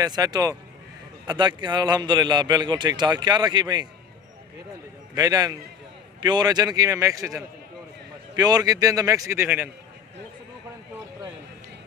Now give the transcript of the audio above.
سیٹ ہو؟ ادا الحمدللہ، بالکل ٹھیک ٹھاک۔ کیا رکھی پئی؟ بھیݙاں پیور اچ ہن، کیویں مکس اچ ہن؟ پیور کتنے ہن تے مکس کتنے کھڑے ہن؟